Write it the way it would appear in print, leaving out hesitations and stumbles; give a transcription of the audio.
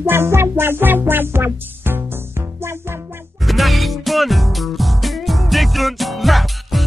Not funny. Didn't laugh.